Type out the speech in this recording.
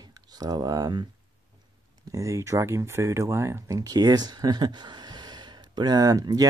So, is he dragging food away? I think he is. But yeah.